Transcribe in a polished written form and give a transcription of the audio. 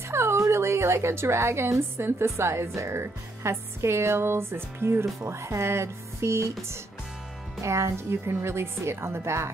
Totally like a dragon synthesizer. Has scales, this beautiful head, feet, and you can really see it on the back.